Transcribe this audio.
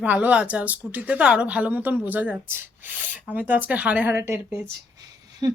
ভালো আছে, আর স্কুটিতে তো আরও ভালো মতন বোঝা যাচ্ছে। আমি তো আজকে হাড়ে হাড়ে টের পেয়েছি।